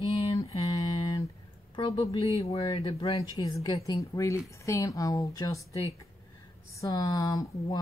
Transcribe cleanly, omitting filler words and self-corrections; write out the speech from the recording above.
In, and probably where the branch is getting really thin, I will just take some